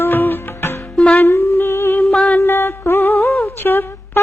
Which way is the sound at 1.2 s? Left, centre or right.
Left.